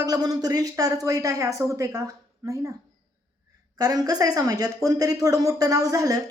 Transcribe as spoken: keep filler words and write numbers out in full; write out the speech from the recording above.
लागला म्हणून तो रील स्टारच वाईट आहे असं होते का? नाही ना. कारण कसं आहे, समाजात कोणतरी थोडं मोठं नाव झालं.